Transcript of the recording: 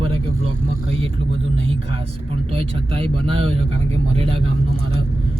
કે બ્લોગમાં કંઈ એટલું બધું નહીં ખાસ, પણ તોય છતાંય બનાવ્યો છે, કારણ કે મરેડા ગામનો મારે.